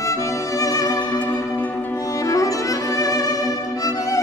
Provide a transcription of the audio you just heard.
(no speech)